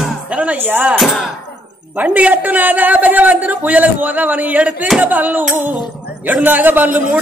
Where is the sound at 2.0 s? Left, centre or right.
Right.